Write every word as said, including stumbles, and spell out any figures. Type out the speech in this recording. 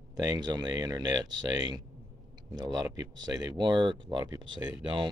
things on the internet saying, you know, a lot of people say they work, a lot of people say they don't.